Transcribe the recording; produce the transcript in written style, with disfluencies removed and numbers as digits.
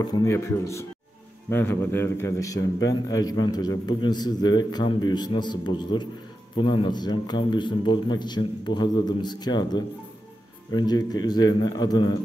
Onu yapıyoruz. Merhaba değerli kardeşlerim, ben Ercüment Hoca. Bugün sizlere kan büyüsü nasıl bozulur bunu anlatacağım. Kan büyüsünü bozmak için bu hazırladığımız kağıdı öncelikle üzerine adını,